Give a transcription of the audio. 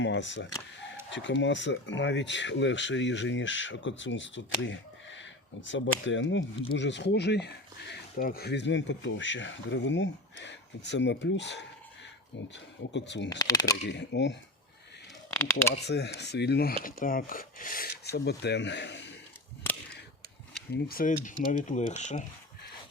Чикамаса. Чикамаса навіть легше ріже, ніж Окацун 103. От Сабатен. Ну, дуже схожий. Так, візьмемо потовще деревину. Тут СМ плюс. От, Окацун 103. О, клацає сильно. Так, Сабатен. Ну, це навіть легше.